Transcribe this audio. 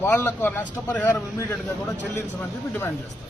వాళ్లకు నష్టపరిహారం ఇమీడియట్ గా కూడా చెల్లించమని చెప్పి డిమాండ్ చేస్తారు.